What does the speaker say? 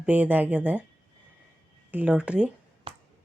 ಬೇದಾಗ್ಯದ. ಇಲ್ಲಿ ನೋಡ್ರಿ.